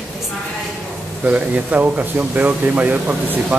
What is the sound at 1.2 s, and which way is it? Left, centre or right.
Speech, right.